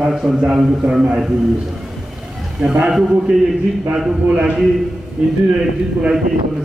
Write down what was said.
सञ्चालनको चरणमा आइपुगेको छ। यहाँ बाटोको केही एक्जिट, बाटोको लागि इन्ट्री र एक्जिटको लागि केही समस्या।